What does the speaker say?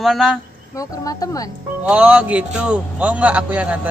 Mana? Mau ke rumah teman. Oh gitu. Mau nggak aku yang nganter?